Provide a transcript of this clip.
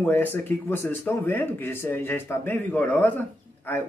Essa aqui que vocês estão vendo, que já está bem vigorosa.